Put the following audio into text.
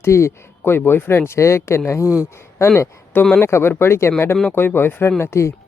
કોઈ બોયફ્રેન્ડ છે કે નહીં? અને તો મને ખબર પડી કે મેડમનો કોઈ બોયફ્રેન્ડ નથી.